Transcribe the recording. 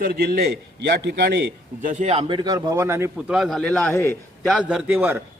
जिल्हे या ठिकाणी जसे आंबेडकर भवन आणि पुतळा झालेला आहे, त्याच धर्तीवर.